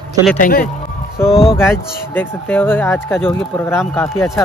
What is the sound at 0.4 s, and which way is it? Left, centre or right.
Speech, left.